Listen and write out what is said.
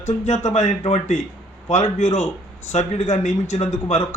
అత్యున్నతమైనటువంటి పాలిట్ బ్యూరో సభ్యుడిగా నియమించినందుకు మరొక.